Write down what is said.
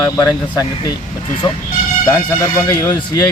భరించిన సంగతి చూసాం. దాని సందర్భంగా ఈరోజు సిఐ.